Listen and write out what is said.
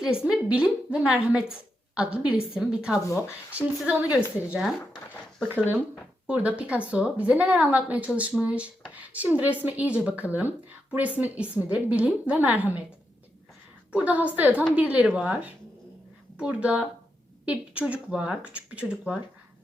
Resmi Bilim ve Merhamet adlı bir resim, bir tablo. Şimdi size onu göstereceğim. Bakalım burada Picasso bize neler anlatmaya çalışmış. Şimdi resme iyice bakalım. Bu resmin ismi de Bilim ve Merhamet. Burada hasta yatan birileri var. Burada bir çocuk var, küçük bir çocuk var.